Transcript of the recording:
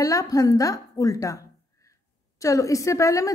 पहला फंदा उल्टा। चलो इससे पहले मैं